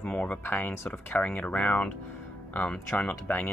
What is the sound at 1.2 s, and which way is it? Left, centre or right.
Speech, left.